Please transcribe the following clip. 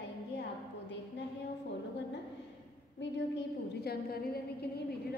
आएंगे, आपको देखना है और फॉलो करना। वीडियो की पूरी जानकारी लेने के लिए वीडियो।